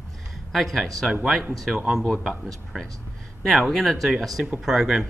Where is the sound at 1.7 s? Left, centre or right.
Centre.